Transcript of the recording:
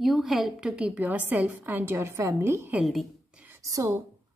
You help to keep yourself and your family healthy. So,